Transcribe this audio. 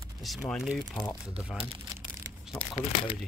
This is my new part for the van. It's not colour coded